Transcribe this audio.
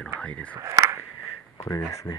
のハイレゾ。これですね。